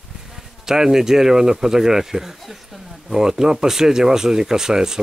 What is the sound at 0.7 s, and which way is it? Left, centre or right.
Speech, centre.